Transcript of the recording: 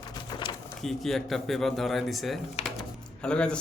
কি কি একটা পেপার ধরাই দিছে। Hello guys.